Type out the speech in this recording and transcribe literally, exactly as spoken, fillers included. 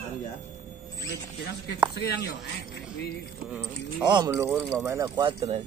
Ya. Sekian yo. Oh, meluhur mamana kuat.